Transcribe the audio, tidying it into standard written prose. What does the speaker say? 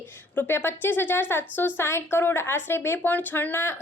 રૂપિયા 25,760 કરોડ, આશરે 2.6ના.